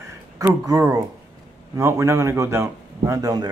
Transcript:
Good girl. No, we're not going to go down. Not down there.